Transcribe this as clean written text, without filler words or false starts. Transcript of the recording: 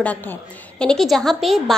Product है, यानी कि जहाँ पे।